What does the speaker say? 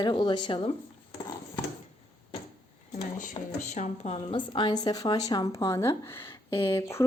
Ulaşalım. Hemen şöyle şampuanımız. Aynı Sefa şampuanı. Kuru.